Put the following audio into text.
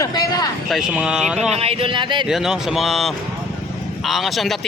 Tayo sa mga ano, Ng idol natin. Yan no, sa mga angas ang dating.